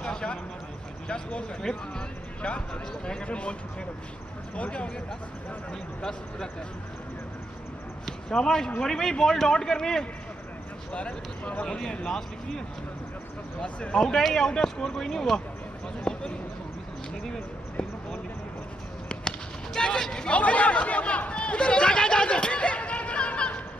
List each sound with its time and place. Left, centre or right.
0.0 s a sound: centre
1.0 s speech: centre
4.6 s speech: left
8.3 s speech: centre
10.9 s speech: left
13.6 s speech: left
13.9 s speech: centre
16.0 s a sound: centre
19.8 s speech: centre
20.3 s chatter: left